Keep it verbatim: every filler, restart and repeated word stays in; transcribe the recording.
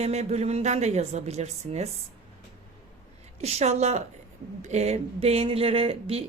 M bölümünden de yazabilirsiniz. İnşallah e, beğenilere bir